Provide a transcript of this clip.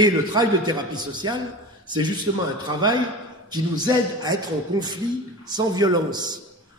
Et le travail de thérapie sociale, c'est justement un travail qui nous aide à être en conflit sans violence.